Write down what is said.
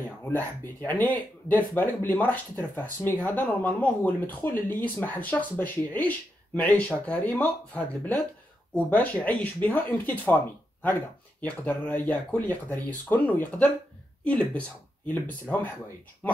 ولا حبيت، يعني دير في بالك بلي ما راحش تترفه. السميك هذا normalement هو المدخول اللي يسمح للشخص باش يعيش معيشة كريمة في هذه البلاد وباش يعيش بها une petite famille، هكذا يقدر ياكل، يقدر يسكن، ويقدر يلبسهم، يلبس لهم حوايج.